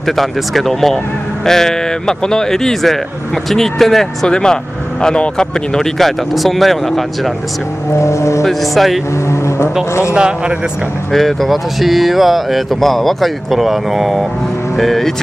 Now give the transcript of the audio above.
ってたんですけども、このエリーゼ、気に入ってね、それでカップに乗り換えたと、そんなような感じなんですよ。それ実際どんなあれですかね。私は、若い頃は1